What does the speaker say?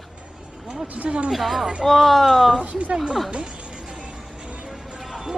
와, 진짜 잘한다. 와. 심사위원 너네?